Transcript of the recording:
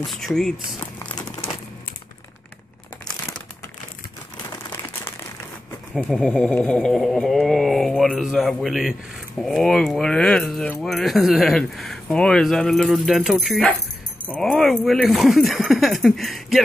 Treats. Oh, what is that, Willie? Oh, what is it? What is it? Oh, is that a little dental treat? Oh, Willie, get